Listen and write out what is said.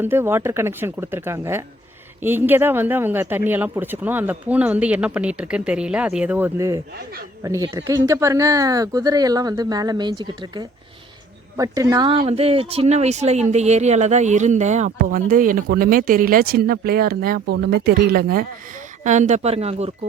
வந்து water connection கொடுத்துருக்காங்க. இங்கே தான் வந்து அவங்க தண்ணியெல்லாம் பிடிச்சிக்கணும். அந்த பூனை வந்து என்ன பண்ணிகிட்ருக்குன்னு தெரியல, அது ஏதோ வந்து பண்ணிக்கிட்டு இருக்கு. இங்கே பாருங்கள், குதிரையெல்லாம் வந்து மேலே மேய்ஞ்சிக்கிட்டு இருக்கு. பட்டு நான் வந்து சின்ன வயசில் இந்த ஏரியாவில் தான் இருந்தேன். அப்போ வந்து எனக்கு ஒன்றுமே தெரியல, சின்ன பிள்ளையாக இருந்தேன். அப்போ ஒன்றுமே தெரியலங்க. அந்த பாருங்கள், அங்கே ஒரு